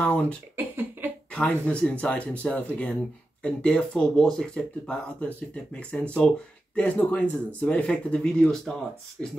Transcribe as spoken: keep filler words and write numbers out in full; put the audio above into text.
Found kindness inside himself again and therefore was accepted by others, if that makes sense. So there's no coincidence. The very fact that the video starts is